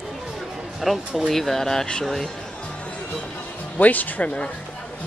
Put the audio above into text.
I don't believe that, actually. Waist trimmer.